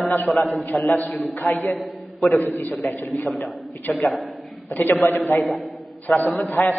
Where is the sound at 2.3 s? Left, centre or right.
Left.